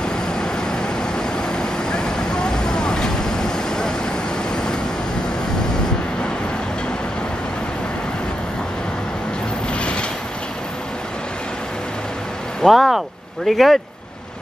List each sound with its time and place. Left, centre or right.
0.0 s vehicle: centre
9.8 s vehicle: left
12.6 s a sound: centre
13.5 s speech: centre